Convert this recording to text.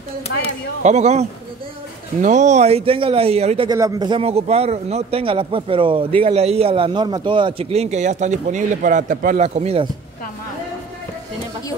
¿Cómo, cómo? No, ahí téngalas y ahorita que la empecemos a ocupar, no téngalas pues, pero dígale ahí a la Norma toda Chiclín que ya están disponibles para tapar las comidas.